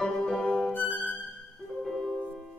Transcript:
(no speech)